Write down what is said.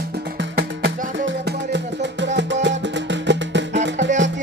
जाधव व्यापारी रतनपूर आपण आखाड्यात.